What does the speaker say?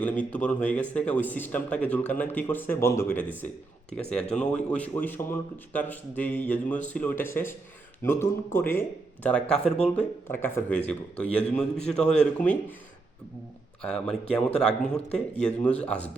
মৃত্যুবরণ হয়ে গেছে, ওই সিস্টেমটাকে জুলকারনাইন কী করছে, বন্ধ করে দিছে, ঠিক আছে। এর জন্য ওই ওই ওই সময়কার যে ইয়াজুজ মাজুজ ছিল ওইটা শেষ। নতুন করে যারা কাফের বলবে তারা কাফের হয়ে যাবে। তো ইয়াজুজ মাজুজ বিষয়টা হলো এরকমই, মানে কিয়ামতের আগ মুহূর্তে ইয়াজুজ মাজুজ আসবে।